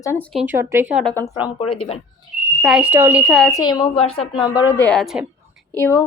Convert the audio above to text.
চান স্ক্রিনশট রেখে order confirm করে দিবেন। প্রাইসটাও লেখা আছে, ইমো হোয়াটসঅ্যাপ নাম্বারও দেওয়া আছে। ইমো।